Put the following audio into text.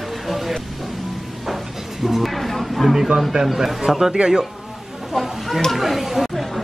Demi konten. 1, 2, 3, yuk.